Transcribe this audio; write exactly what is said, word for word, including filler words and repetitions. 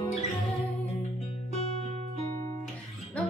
Não.